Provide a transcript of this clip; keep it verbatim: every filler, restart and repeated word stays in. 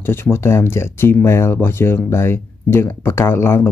ចុះឈ្មោះតាមរយៈ Gmail របស់យើងដែលយើងបង្កើតឡើង។